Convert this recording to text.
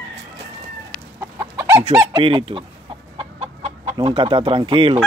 Mucho espíritu. Nunca está tranquilo.